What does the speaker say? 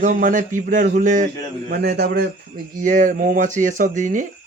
একদম মানে পিঁপড়ার হুলে, মানে তারপরে ইয়ে মৌমাছি এসব দিইনি।